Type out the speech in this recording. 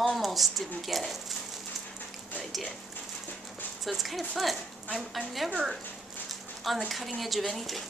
Almost didn't get it, but I did. So it's kind of fun. I'm never on the cutting edge of anything.